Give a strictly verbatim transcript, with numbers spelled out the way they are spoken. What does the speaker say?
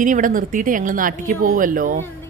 ഇനി ഇവിടെ നിർത്തിയിട്ട് ഞങ്ങൾ നാട്ടിലേക്ക് പോവുമല്ലോ.